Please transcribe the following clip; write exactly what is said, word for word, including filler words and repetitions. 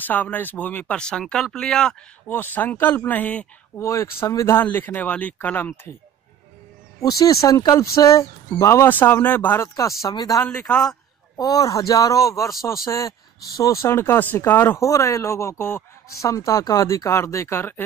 साहब ने इस भूमि पर संकल्प लिया। वो संकल्प नहीं, वो एक संविधान लिखने वाली कलम थी। उसी संकल्प से बाबा साहब ने भारत का संविधान लिखा और हजारों वर्षों से शोषण का शिकार हो रहे लोगों को समता का अधिकार देकर।